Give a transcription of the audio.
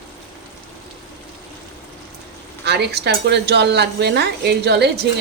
আর extra করে জল লাগবে না, এই জলে ঝিঙে।